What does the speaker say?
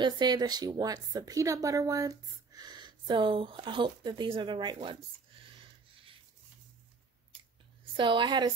Been saying that she wants some peanut butter ones, so I hope that these are the right ones. So I had a